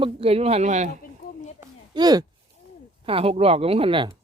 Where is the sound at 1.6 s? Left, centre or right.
Centre.